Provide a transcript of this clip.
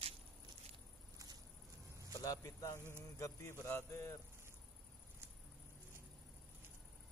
Palapit ng gabi, brother.